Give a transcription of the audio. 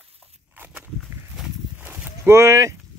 Koi.